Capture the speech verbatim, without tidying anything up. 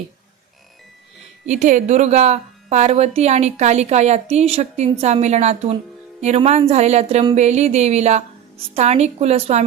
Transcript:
इथे दुर्गा, पार्वती आणि कालिका या तीन शक्तींचा मिलनातून निर्माण झालेल्या त्र्यंबेली देवीला स्थानिक कुलस्वामी.